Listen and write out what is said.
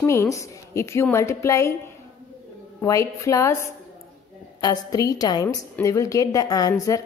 Means if you multiply white flowers as 3 times, you will get the answer.